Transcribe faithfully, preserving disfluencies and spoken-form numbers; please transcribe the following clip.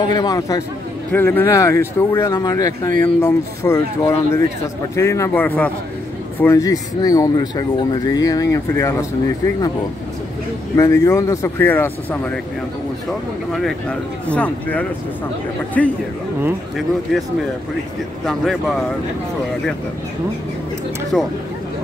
Är bara någon slags preliminärhistoria när man räknar in de förutvarande riksdagspartierna bara för att få en gissning om hur det ska gå med regeringen, för det är alla så nyfikna på. Men i grunden så sker alltså sammanräkningen på onsdagen när man räknar samtliga röster för samtliga partier. Va? Mm. Det är då det som är på riktigt. Det andra är bara förarbete. Mm. Så.